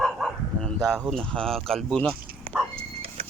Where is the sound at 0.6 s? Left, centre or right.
Centre.